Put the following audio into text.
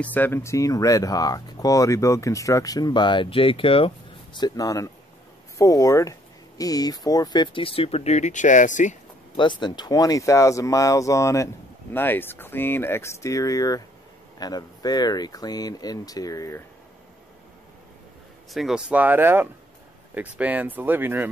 2017 Redhawk. Quality build construction by Jayco. Sitting on an Ford E450 Super Duty chassis. Less than 20,000 miles on it. Nice clean exterior and a very clean interior. Single slide out expands the living room.